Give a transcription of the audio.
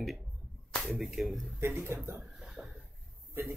Bandicam. Bandicam toh?